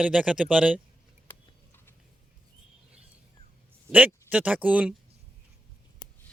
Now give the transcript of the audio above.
দেখাতে পারে। দেখতে থাকুন।